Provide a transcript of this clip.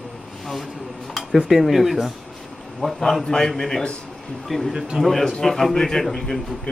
15 minutes. 15 minutes. 15 minutes. He completed milk in 15.